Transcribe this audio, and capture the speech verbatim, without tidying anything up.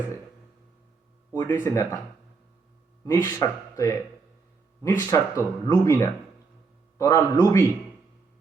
ওইটা হচ্ছে নেতা। নিঃস্বার্থে, নিঃস্বার্থ, লুবি না। তোরা লুবি।